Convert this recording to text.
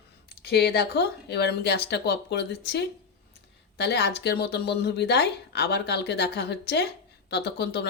খেয়ে দেখো। এবার আমি গ্যাসটা অফ করে দিচ্ছি। তাহলে আজকের মতন বন্ধু বিদায়, আবার কালকে দেখা হচ্ছে। ততক্ষণ তোমরা।